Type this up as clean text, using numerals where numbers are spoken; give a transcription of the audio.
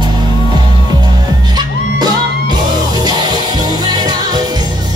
Moving on.